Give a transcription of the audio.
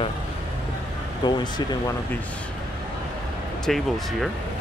go and sit in one of these tables here.